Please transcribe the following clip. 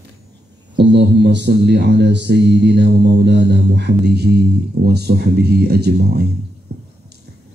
Allahumma salli ala sayyidina wa maulana Muhammadihi wa sahbihi ajma'in.